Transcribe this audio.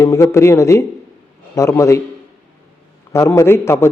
மிகப்பெரிய நதி நர்மதை. நர்மதை, தபதி.